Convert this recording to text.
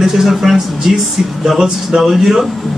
చేశారు friends G6600.